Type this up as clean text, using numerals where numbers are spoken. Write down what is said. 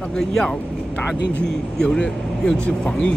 那个药打进去，有的又是反应。